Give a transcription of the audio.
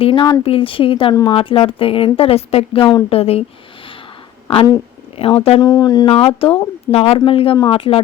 అని పిలిచి తను మాట్లాడితే ఎంత రెస్పెక్ట్గా ఉంటుంది. తను నాతో నార్మల్గా.